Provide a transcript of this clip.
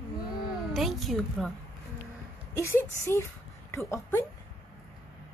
Thank you, Prof. Is it safe to open?